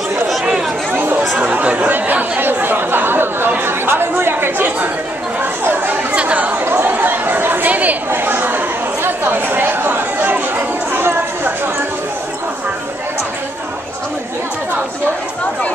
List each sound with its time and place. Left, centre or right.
0.9 s chatter: right
6.1 s chatter: right
6.6 s chatter: right